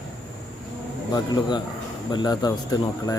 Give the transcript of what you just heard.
ബാക്കിയുള്ളൊക്കെ വല്ലാത്ത അവസ്ഥയാണ് മക്കളെ.